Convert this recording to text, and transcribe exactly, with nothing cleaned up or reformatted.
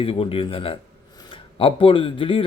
கொண்டிருந்தனர். அப்பொழுது திடீர்.